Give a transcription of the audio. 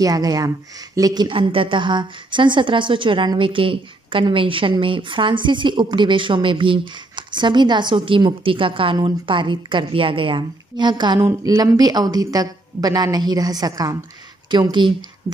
किया गया, लेकिन अंततः सन 1794 के कन्वेंशन में फ्रांसीसी उपनिवेशों में भी सभी दासों की मुक्ति का कानून पारित कर दिया गया। यह कानून लंबी अवधि तक बना नहीं रह सका, क्योंकि।